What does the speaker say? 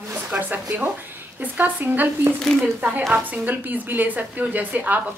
Use कर सकते हो। इसका सिंगल पीस भी मिलता है, आप सिंगल पीस भी ले सकते हो। जैसे आप।